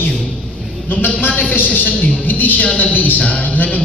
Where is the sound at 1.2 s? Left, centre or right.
Left.